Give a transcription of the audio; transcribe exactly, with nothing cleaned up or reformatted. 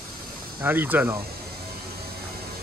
它立正哦。